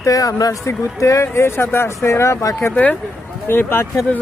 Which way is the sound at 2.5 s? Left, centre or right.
Left.